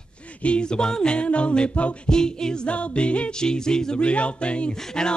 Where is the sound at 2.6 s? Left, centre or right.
Left.